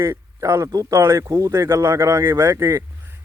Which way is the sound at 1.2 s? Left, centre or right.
Right.